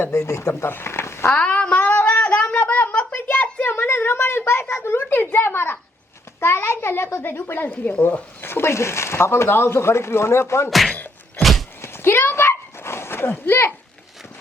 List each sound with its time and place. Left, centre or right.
0.3 s speech: left
0.7 s speech: left
1.4 s a sound: left
5.1 s speech: left
6.4 s speech: left
7.6 s speech: left
8.4 s speech: left
10.7 s speech: centre
10.9 s a sound: left
11.8 s a sound: left